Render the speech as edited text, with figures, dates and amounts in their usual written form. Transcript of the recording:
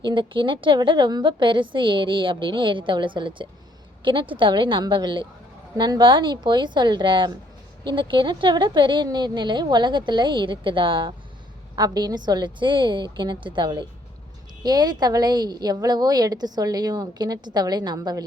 இந்த கிணற்றை விட ரொம்ப பெருசு ஏரி அப்படின்னு ஏரி தவளை சொல்லுச்சு. கிணற்று தவளை நம்பவில்லை. நண்பா, நீ பொய் சொல்கிற, இந்த கிணற்றை விட பெரிய நீர்நிலை உலகத்தில் இருக்குதா அப்படின்னு சொல்லுச்சு கிணற்று தவளை. ஏரி தவளை எவ்வளவோ எடுத்து சொல்லியும் கிணற்று தவளை நம்பவில்லை.